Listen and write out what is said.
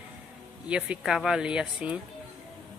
E eu ficava ali assim.